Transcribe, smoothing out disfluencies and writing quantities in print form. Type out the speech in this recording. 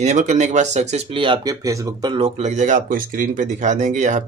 Enable करने के बाद सक्सेसफुली आपके फेसबुक पर लॉक लग जाएगा। आपको स्क्रीन पे दिखा देंगे। यहाँ।